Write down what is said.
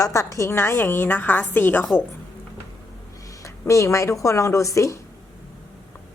เราตัดทิ้งนะอย่างนี้นะคะ4กับ6มีอีกไหมทุกคนลองดูสิ